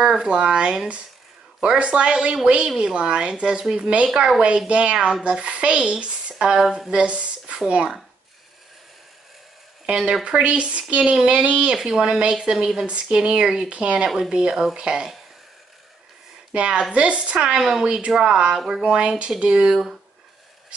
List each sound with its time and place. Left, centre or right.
0.1 s speech: centre
6.3 s a woman's voice: centre
6.9 s speech: right
9.8 s a woman's voice: centre
16.5 s a woman's voice: right
19.7 s speech: centre